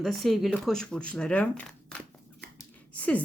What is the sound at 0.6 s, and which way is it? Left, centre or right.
Speech, centre.